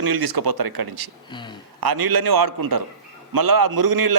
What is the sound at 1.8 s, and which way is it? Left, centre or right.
A man's voice, right.